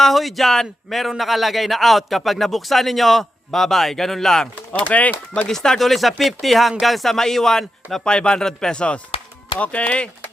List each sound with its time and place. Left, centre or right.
0.0 s a man's voice: centre
4.7 s speech: left
5.5 s a man's voice: centre